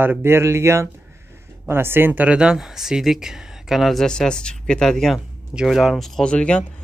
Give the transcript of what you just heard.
Berilgan. Mana sentridan siydik kanalizatsiyasi chiqib ketadigan joylarimiz qozilgan.